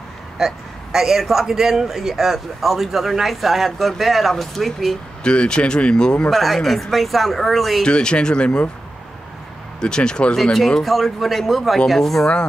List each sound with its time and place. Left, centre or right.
0.4 s speech: centre
5.2 s speech: centre
6.3 s speech: centre
7.8 s speech: centre
9.8 s speech: centre
10.3 s speech: centre